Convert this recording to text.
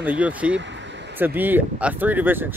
In the UFC to be a 3-division